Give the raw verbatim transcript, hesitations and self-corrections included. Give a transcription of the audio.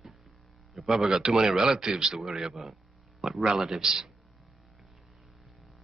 Your papa got too many relatives to worry about. What relatives?